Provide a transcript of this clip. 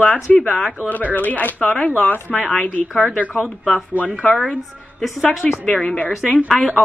Glad to be back a little bit early. I thought I lost my ID card. They're called Buff One cards. This is actually very embarrassing. I